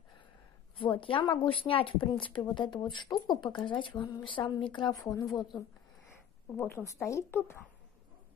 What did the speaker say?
Вот, я могу снять, в принципе, вот эту вот штуку, показать вам сам микрофон. Вот он. Вот он стоит тут.